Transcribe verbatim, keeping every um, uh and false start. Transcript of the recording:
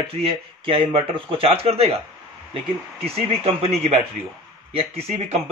Battery है, क्या inverter उसको चार्ज कर देगा? लेकिन किसी भी कंपनी की बैटरी हो या किसी भी कंपनी।